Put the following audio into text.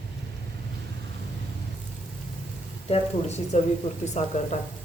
त्यात थोडीशी चवीपुरती साखर टाक.